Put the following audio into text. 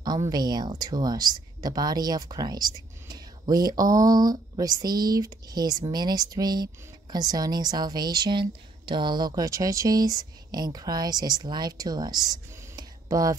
Unveiled to us, the body of Christ. We all received his ministry concerning salvation, the local churches, and Christ's life to us. But